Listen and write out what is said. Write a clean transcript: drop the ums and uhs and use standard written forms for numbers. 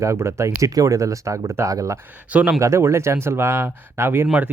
ಆಗ್ಬಿಡುತ್ತಾ? ಹಿಂಗೆ ಚಿಟಿಕೆ ಹೊಡೆಯೋದಲ್ಲ ಅಷ್ಟು ಆಗ್ಬಿಡುತ್ತಾ? ಆಗಲ್ಲ. ಸೊ ನಮ್ಗೆ ಅದೇ ಒಳ್ಳೆ ಚಾನ್ಸ್ ಅಲ್ವಾ? ನಾವೇನು ಮಾಡ್ತೀವಿ?